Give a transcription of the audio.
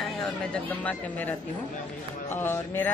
है और मैं जगदम्बा के में रहती हूँ और मेरा।